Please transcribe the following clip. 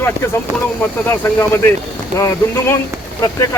वाक्य संपूर्ण मतदारसंघामध्ये दुमदुमून प्रत्येक.